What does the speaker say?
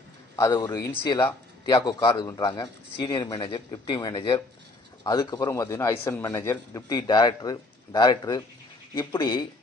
அது ஒரு இனிஷியலாக டியாகோ கார் இது பண்ணுறாங்க. Senior manager, deputy manager, அதுக்கப்புறம் பார்த்தீங்கன்னா assistant manager, deputy director, இப்படி.